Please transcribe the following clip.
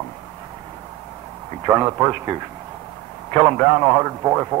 Return of the persecution. Kill them down to 144.